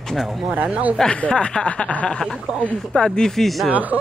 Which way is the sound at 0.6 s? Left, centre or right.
Right.